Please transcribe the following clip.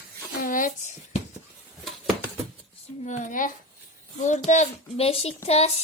Evet. Böyle. Burada Beşiktaş.